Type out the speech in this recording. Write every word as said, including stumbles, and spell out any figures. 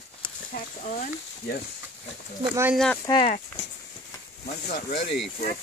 Packed on? Yes. But mine's not packed. Mine's not ready for a